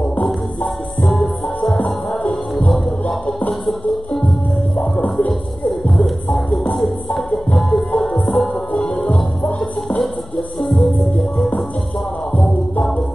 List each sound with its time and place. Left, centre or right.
1.0 s music: centre
5.7 s music: centre
10.6 s music: centre